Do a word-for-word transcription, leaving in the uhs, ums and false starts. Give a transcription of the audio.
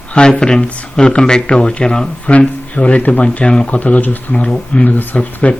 Hi friends, welcome back to our channel. Friends, ఎవరైతే మన channel కొత్తగా చూస్తున్నారో ముందుగా సబ్స్క్రైబ్.